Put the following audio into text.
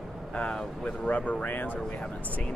with rubber rams, or we haven't seen.